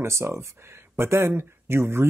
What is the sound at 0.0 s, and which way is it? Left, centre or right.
Speech, right.